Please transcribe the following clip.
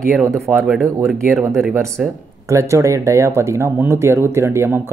Gear வந்து forward, ஒரு gear வந்து ரிவர்ஸு. கிளச்சோடைய டயா பார்த்தீங்கன்னா 362 mm.